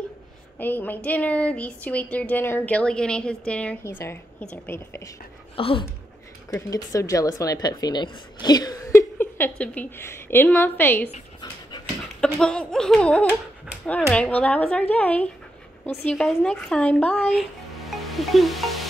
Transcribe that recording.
I ate my dinner. These two ate their dinner. Gilligan ate his dinner. He's our betta fish. Oh, Griffin gets so jealous when I pet Phoenix. He had to be in my face. All right, well, that was our day. We'll see you guys next time. Bye.